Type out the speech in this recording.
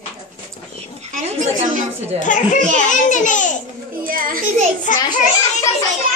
I don't think she knows what to do. Put her hand in it. Yeah. She's like, put her hand in it.